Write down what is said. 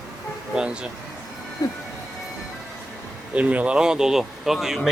Bence. İnmiyorlar ama dolu. Yok, iyi.